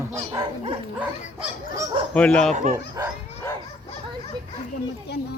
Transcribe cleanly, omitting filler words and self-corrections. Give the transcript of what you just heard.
Wala po. Gamot yan, oh.